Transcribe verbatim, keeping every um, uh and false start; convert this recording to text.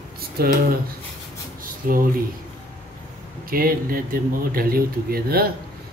Stir slowly. Okay, let them all dilute together.